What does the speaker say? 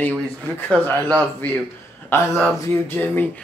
Anyways, because I love you. I love you, Jimmy.